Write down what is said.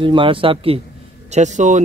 महाराज साहब की 600।